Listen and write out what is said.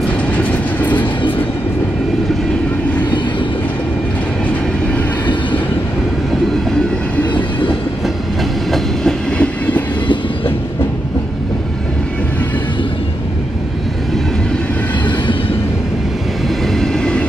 (no speech)